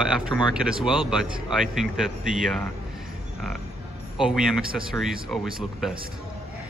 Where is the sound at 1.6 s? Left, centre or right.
Centre.